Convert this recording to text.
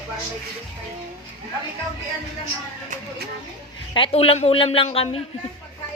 Kami kaunti ano lang mga lulutuin namin. Kahit ulam-ulam lang kami.